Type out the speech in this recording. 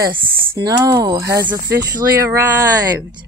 Snow has officially arrived.